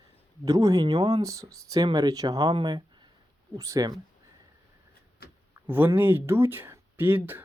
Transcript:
Другий нюанс з цими рычагами усіми. Вони йдуть під.